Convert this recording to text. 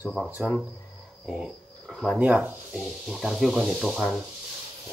Chuvang chuan mahnia interview ka neih pawh khan.